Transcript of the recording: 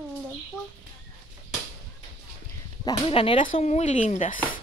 Las veraneras son muy lindas.